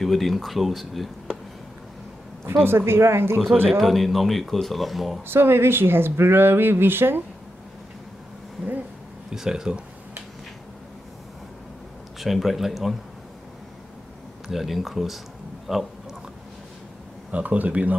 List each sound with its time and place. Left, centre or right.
0.0 s speech: centre
2.6 s speech: right
3.8 s speech: centre
5.3 s speech: right
9.3 s speech: centre
12.2 s speech: centre
14.5 s speech: centre
17.3 s speech: right